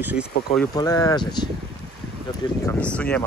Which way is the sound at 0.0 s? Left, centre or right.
Centre.